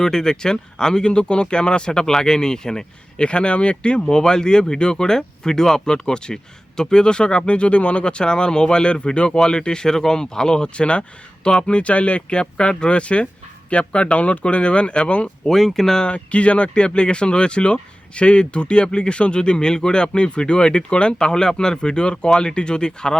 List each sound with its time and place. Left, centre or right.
0.0 s speech: centre
1.0 s speech: left
1.9 s speech: left
3.2 s speech: left
4.2 s speech: left
14.4 s speech: left
15.4 s speech: centre
16.0 s speech: left